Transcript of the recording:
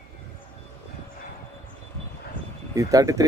ఇది 33.